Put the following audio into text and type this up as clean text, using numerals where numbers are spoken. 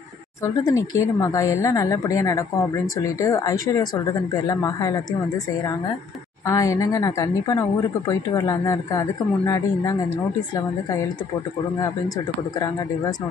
சொல்கிறது நீ கேளு மகா, எல்லாம் நல்லபடியாக நடக்கும் அப்படின்னு சொல்லிட்டு ஐஸ்வர்யா சொல்கிறதுன்னு பேரில் மகா எல்லாத்தையும் வந்து செய்கிறாங்க. என்னங்க, நான் கண்டிப்பாக நான் ஊருக்கு போயிட்டு வரலான் தான் இருக்கேன். அதுக்கு முன்னாடி இந்தாங்க இந்த நோட்டீஸில் வந்து கையெழுத்து போட்டு கொடுங்க அப்படின்னு சொல்லிட்டு கொடுக்குறாங்க டிவோர்ஸ்.